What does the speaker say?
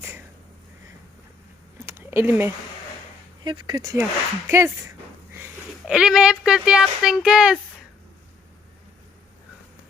Elimi hep kötü yaptın kız. Elimi hep kötü yaptın kız.